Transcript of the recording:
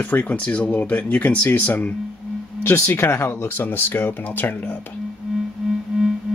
Frequencies a little bit, and you can see just see kind of how it looks on the scope, and I'll turn it up.